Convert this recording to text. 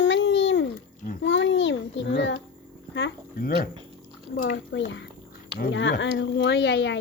มันนิ่มหัวมันนิ่มทิ้งเลยฮะ กินเลย บ่อยาก อยากเอาหัวใหญ่ๆ